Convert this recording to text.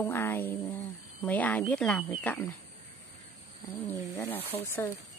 Không ai, mấy ai biết làm cái cạm này. Đấy, nhìn rất là thô sơ.